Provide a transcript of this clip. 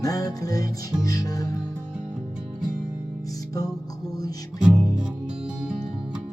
Nagle cisza, spokój śpi.